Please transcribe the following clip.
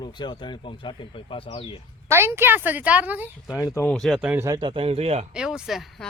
છે, ત્રણ પંપ છાંટીને પછી પાછા આવીએ. ત્રણ ક્યાં છે હજી? ચાર નથી? ત્રણ તો હું છે, ત્રણ સાઈટા ત્રણ રહ્યા. એવું છે.